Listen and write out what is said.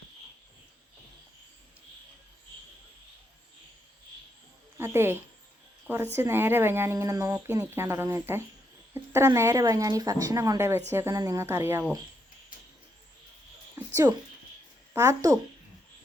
അതെ, കുറച്ച് നേരമായി ഞാനിങ്ങനെ നോക്കി നിൽക്കാൻ തുടങ്ങിയിട്ടെ. എത്ര നേരമായി ഞാൻ ഈ ഭക്ഷണം കൊണ്ടുപോയി വെച്ചേക്കുന്നത് നിങ്ങൾക്കറിയാവോ? അച്ചു, പാത്തു.